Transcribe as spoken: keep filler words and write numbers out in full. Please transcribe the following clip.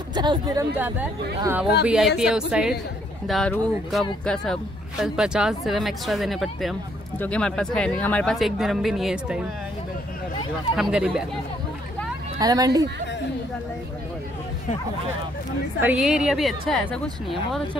पचास दिरहम ज्यादा है। हाँ, वो V I P है उस साइड, दारू हुक्का बुक्का सब। बस पचास दिरहम एक्स्ट्रा देने पड़ते हैं हम, जो कि हमारे पास है नहीं। हमारे पास एक दिरहम भी नहीं है इस टाइम, हम गरीब हैं। है ना मंडी? पर ये एरिया भी अच्छा है, ऐसा कुछ नहीं है, बहुत अच्छा।